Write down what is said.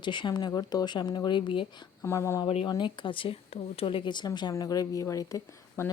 শ্যামনগর, তো শ্যামনগরেই বিয়ে, আমার মামা বাড়ি অনেক কাছে, তো চলে গেছিলাম শ্যামনগরের বিয়ে বাড়িতে, মানে।